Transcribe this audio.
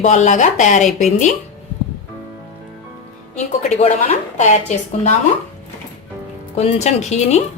Ball లాగా తయారైపోయింది. ఇంకొకటి కూడా మనం తయారు చేసుకుందాము. కొంచెం ఘీని.